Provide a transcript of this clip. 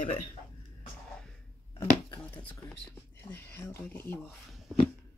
But oh god, that's gross. How the hell do I get you off?